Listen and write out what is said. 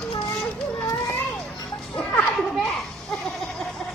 ดูแม่